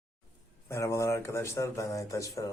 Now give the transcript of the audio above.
Merhabalar arkadaşlar, ben Aytaç Ferhat.